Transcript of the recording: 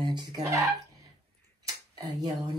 She's got a yellow.